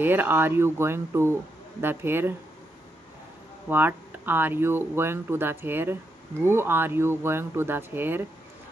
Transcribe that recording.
Where are you going to the fair? What are you going to the fair? Who are you going to the fair?